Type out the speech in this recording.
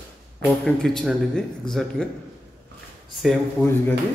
Open kitchen అండి ఇది. ఎగ్జాక్ట్గా సేమ్ పూజ గది.